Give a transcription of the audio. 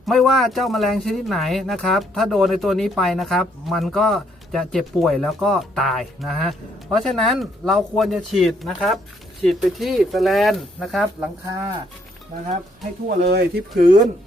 ไม่ว่าเจ้าแมลงชนิดไหนนะครับ ถ้าโดนในตัวนี้ไปนะครับ มันก็จะเจ็บป่วยแล้วก็ตายนะฮะเพราะฉะนั้นเราควรจะฉีดนะครับ ฉีดไปที่สแลนนะครับ หลังคานะครับ ให้ทั่วเลยที่พื้น